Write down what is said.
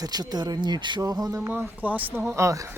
4 нічого нема класного. А,